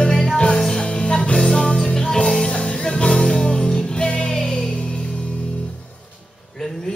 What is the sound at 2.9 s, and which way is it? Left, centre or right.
Music, left.